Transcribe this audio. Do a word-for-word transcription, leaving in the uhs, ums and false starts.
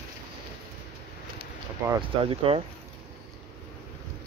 A part of Sagicor.